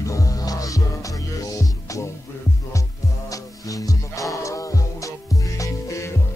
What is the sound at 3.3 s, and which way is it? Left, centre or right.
Music, left.